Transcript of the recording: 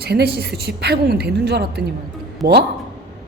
제네시스 G80은 되는 줄 알았더니만. 뭐?